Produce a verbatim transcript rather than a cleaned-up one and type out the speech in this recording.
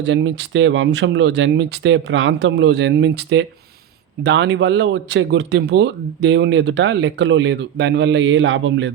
జన్మించితే, వంశంలో జన్మించితే, ప్రాంతంలో జన్మించితే దానివల్ల వచ్చే గుర్తింపు దేవుని ఎదుట లెక్కలో లేదు. దానివల్ల ఏ లాభం లేదు.